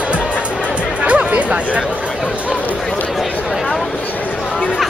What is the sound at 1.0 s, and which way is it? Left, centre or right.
Chatter, right.